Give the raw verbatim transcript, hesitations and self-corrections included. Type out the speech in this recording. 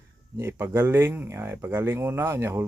Nya ipagaling, uh, ipagaling una nya.